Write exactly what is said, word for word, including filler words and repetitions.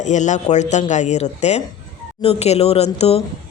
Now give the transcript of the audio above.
ಎಲ್ಲ ಕೊಳ್ತಂಗಾಗಿರುತ್ತೆ. ಇನ್ನು ಕೆಲವರಂತೂ.